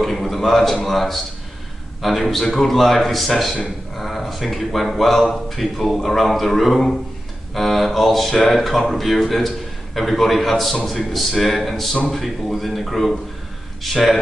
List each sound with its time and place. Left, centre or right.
0.0 s speech: centre